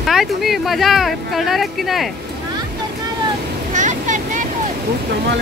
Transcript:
काय तुम्ही मजा करणार आहेत की नाही? खूप धमाल.